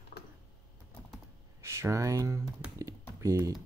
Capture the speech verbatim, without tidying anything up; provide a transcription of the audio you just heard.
Shrine P.